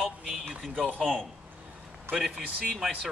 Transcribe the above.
Help me, you can go home. But if you see my